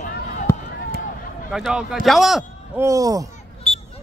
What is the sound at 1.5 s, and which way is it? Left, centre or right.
A man's voice, centre.